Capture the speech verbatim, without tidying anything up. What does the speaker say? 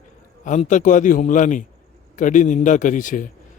આતંકવાદી હુમલાની કડી નિંદા કરી છે.